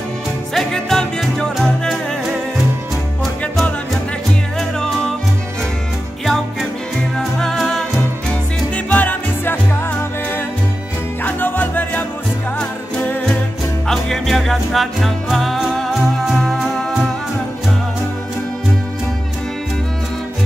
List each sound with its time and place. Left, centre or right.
0.6 s music: centre
4.6 s music: centre
6.2 s music: centre
8.3 s music: left
13.8 s music: centre